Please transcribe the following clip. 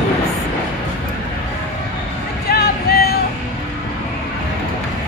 Good job, Lil.